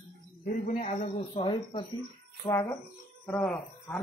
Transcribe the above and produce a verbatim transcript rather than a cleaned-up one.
फेरि पनि आजको सहयोगप्रति स्वागत र।